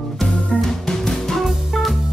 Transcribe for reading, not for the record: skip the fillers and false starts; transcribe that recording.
(no speech)